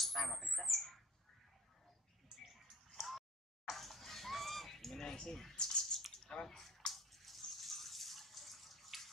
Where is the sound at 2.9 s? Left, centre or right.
Centre.